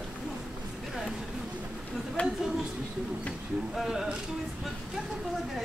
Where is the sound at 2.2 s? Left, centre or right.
Left.